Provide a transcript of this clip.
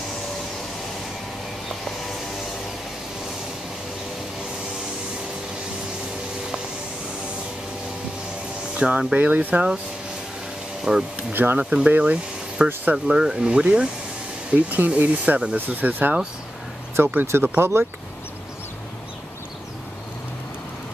John Bailey's house, or Jonathan Bailey, first settler in Whittier, 1887. This is his house. It's open to the public.